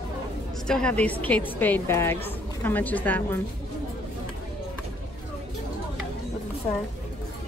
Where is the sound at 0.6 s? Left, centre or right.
Centre.